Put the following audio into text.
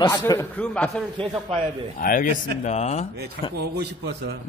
그 맛을 계속 봐야 돼. 알겠습니다. 네, 자꾸 오고 싶어서.